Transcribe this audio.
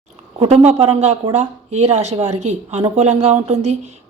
కుటుంబ పరంగా కూడా ఈ రాశి వారికి అనుకూలంగా ఉంటుంది.